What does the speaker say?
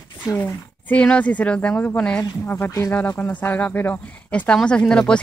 Sí, sí, no, sí, se lo tengo que poner a partir de ahora cuando salga, pero estamos haciendo lo posible.